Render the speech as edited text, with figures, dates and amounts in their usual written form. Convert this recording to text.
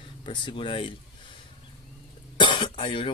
Pra segurar ele. Aí eu já